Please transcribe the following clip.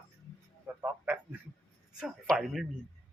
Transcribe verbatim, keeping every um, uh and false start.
Stop แป๊บนึงสายไฟไม่มี